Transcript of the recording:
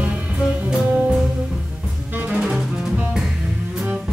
(no speech)